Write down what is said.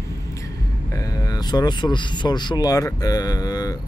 Sonra soruşurlar.